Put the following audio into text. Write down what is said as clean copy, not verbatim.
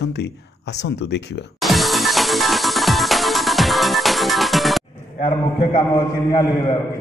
ଆସନ୍ତୁ ଦେଖିବା। ଏହାର ମୁଖ୍ୟ କାମ ହେଉଛି ନିଆଁ ଲିଭେଇବା।